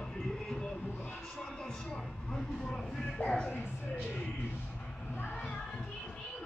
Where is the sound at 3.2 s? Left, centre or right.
Left.